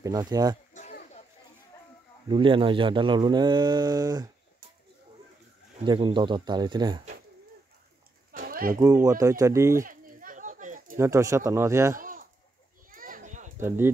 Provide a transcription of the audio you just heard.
Pem no thiab. Lub liaj no yog dab laug lub na. Liaj kuj ntau tas tas li thiab na. Lawv kuj ua tau ib co dib nyob rau sab tom no thiab. Cov dib.